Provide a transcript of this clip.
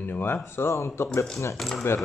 Ini, wah. So, untuk dia punya ini